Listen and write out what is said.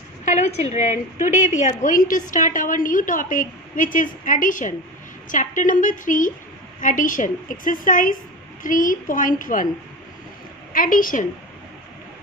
Hello children, today we are going to start our new topic, which is addition. Chapter number 3, addition, exercise 3.1. Addition.